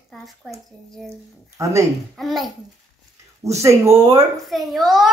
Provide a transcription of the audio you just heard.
Páscoa de Jesus. Amém. Amém. O Senhor. O Senhor.